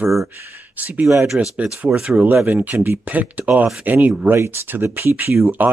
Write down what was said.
CPU address bits 4 through 11 can be picked off any writes to the PPU